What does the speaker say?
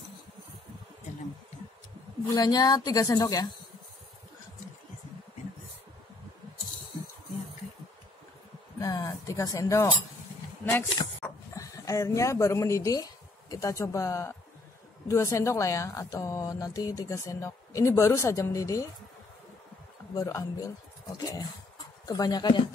Gulanya 3 sendok ya. Nah, 3 sendok. Next, airnya baru mendidih. Kita coba 2 sendok lah ya, atau nanti 3 sendok. Ini baru saja mendidih, baru ambil. Oke, kebanyakan ya.